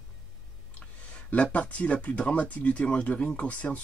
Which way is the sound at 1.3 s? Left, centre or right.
Left.